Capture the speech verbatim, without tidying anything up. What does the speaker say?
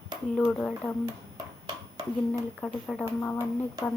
ఇల్లు ఊడవడం, గిన్నెలు కడగడం అవన్నీ పనులు.